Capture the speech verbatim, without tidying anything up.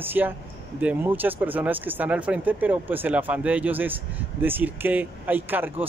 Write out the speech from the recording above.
De muchas personas que están al frente, pero pues el afán de ellos es decir que hay cargos.